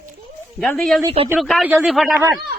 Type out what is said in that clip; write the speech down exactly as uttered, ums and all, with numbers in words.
જલ્દી જલ્દી કચરો કાઢ, જલ્દી ફટાફટ.